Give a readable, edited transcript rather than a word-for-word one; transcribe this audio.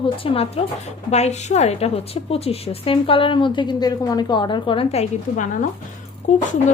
হচ্ছে মাত্র 2200 আর এটা হচ্ছে 2500। সেম কালারের মধ্যে কিন্তু এরকম অনেকে অর্ডার করেন, তাই কিন্তু বানানো খুব সুন্দর।